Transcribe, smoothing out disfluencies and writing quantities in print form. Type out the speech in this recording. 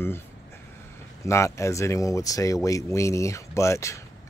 Not as anyone would say a weight weenie, but